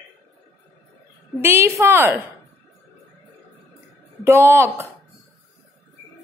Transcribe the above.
D for dog.